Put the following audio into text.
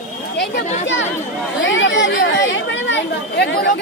एक गोल।